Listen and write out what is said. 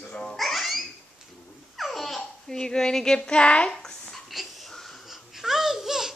Are you going to get Pax?